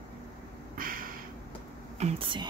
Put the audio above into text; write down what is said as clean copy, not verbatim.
Let's see.